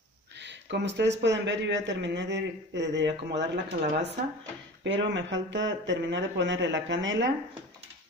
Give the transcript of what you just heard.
Como ustedes pueden ver, yo ya terminé de acomodar la calabaza, pero me falta terminar de ponerle la canela.